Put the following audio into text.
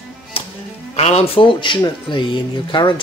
And unfortunately, in your current